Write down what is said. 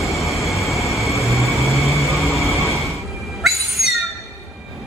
(no speech)